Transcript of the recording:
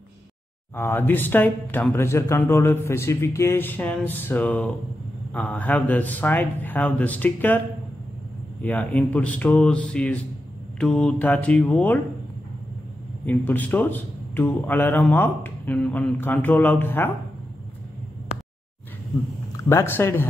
This type temperature controller specifications have the side have the sticker. Yeah, input source is 230 volt. Input source, 2 alarm out and 1 control out have. Backside.